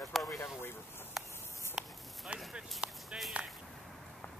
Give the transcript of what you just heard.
That's why we have a waiver. Nice pitch, you can stay in.